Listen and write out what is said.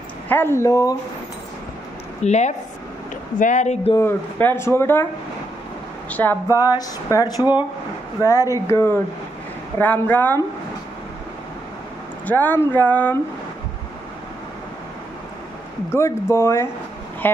Hello, left, very good. पैर छुओ बेटा, शाबाश, पैर छुओ, very good. Ram Ram, Ram Ram, good boy.